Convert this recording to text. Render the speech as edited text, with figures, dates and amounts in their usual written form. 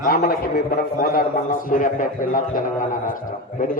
రామలక్ష్మీపురం, కోదాడ మండలం, సూర్యాపేట జిల్లా, తెలంగాణ రాష్ట్రం.